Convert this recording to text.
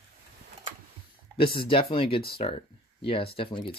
This is definitely a good start. Yes, definitely a good